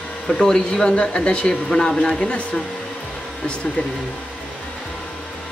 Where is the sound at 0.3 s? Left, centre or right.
Centre.